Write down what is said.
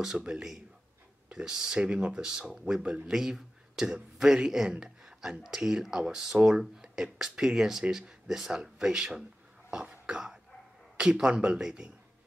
Those who believe to the saving of the soul. We believe to the very end until our soul experiences the salvation of God. Keep on believing.